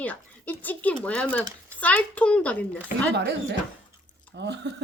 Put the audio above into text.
이 치킨 뭐냐면 쌀통닭입니다. 이거 말해도 돼? 어.